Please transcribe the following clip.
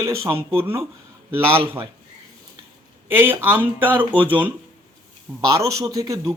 সম্পূর্ণ লাল হয়। এই আমটার ওজন 1200 থেকে 2।